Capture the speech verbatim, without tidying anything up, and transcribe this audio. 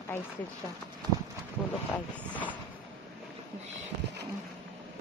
Ice jud siya. Full of ice.